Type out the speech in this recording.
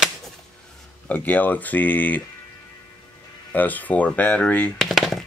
A Galaxy S4 battery.